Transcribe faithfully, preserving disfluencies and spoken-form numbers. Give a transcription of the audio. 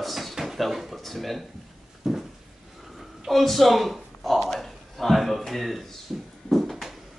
Othello puts him in. On some odd time of his.